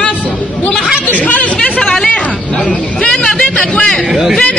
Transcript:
مصر ومحدش خالص بيسأل عليها. فين قضية اجواد؟ فين؟